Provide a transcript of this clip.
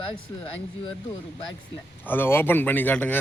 Box 5 வருது ஒரு பாக்ஸில். அதை ஓப்பன் பண்ணி காட்டுங்க.